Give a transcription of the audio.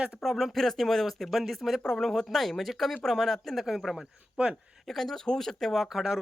जास्त प्रॉब्लेम फिरस्तीमध्ये असते, बंदिस्तमध्ये प्रॉब्लेम होत नाही, म्हणजे कमी प्रमाण, अत्यंत कमी प्रमाण. पण एखाद्या दिवस होऊ शकते वा खडा.